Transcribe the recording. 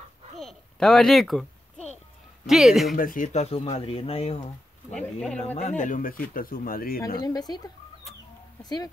Sí. ¿Estaba rico? Sí. Mándele un besito a su madrina, hijo. Madrina, mándele un besito a su madrina. Mándele un besito. Así ve.